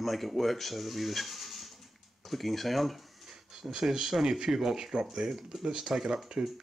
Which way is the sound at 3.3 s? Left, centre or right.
Centre.